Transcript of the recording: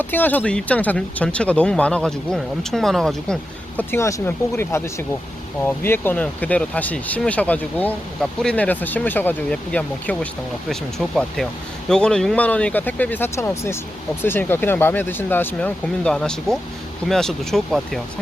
커팅하셔도 잎장 전체가 너무 많아가지고 엄청 많아가지고 커팅하시면 뽀글이 받으시고 위에 거는 그대로 다시 심으셔가지고, 그러니까 뿌리 내려서 심으셔가지고 예쁘게 한번 키워보시던가 그러시면 좋을 것 같아요. 요거는 6만원이니까 택배비 4,000원 없으시니까 그냥 마음에 드신다 하시면 고민도 안 하시고 구매하셔도 좋을 것 같아요.